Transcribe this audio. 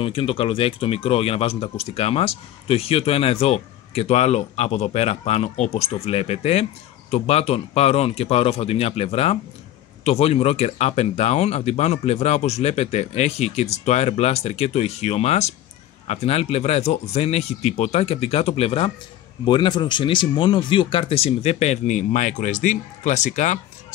Εκείνο το καλωδιάκι το μικρό για να βάζουμε τα ακουστικά μας. Το ηχείο το ένα εδώ και το άλλο από εδώ πέρα πάνω, όπως το βλέπετε. Το button power on και power off από τη μια πλευρά. Το volume rocker up and down. Από την πάνω πλευρά, όπως βλέπετε, έχει και το IR Blaster και το ηχείο μας. Από την άλλη πλευρά εδώ δεν έχει τίποτα και από την κάτω πλευρά μπορεί να φιλοξενήσει μόνο δύο κάρτες SIM, δεν παίρνει microSD. Κλασικά.